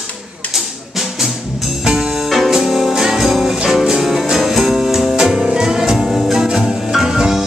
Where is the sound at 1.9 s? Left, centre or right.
Centre.